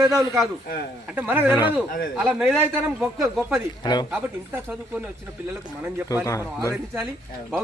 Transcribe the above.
మేధావులు కాదు, అంటే మనకు తెలియదు, అలా మేధావితనం గొప్పది. కాబట్టి ఇంత చదువుకొని వచ్చిన పిల్లలకు మనం చెప్పాలి, మనం ఆదరించాలి.